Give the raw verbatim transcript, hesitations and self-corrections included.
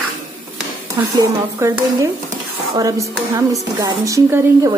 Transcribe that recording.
हम flame of कर देंगे और अब इसको हम इसकी गार्निशिंग करेंगे।